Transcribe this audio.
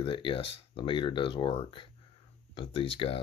That yes, the meter does work, but these guys.